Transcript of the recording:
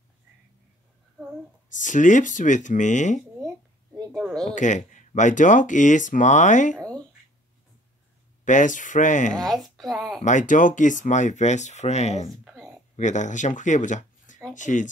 Sleeps with me. Sleep with me. Okay. My dog is my best friend. Best friend. My dog is my best friend. Best friend. 오케이, 다시 한번 크게 해보자. 시작.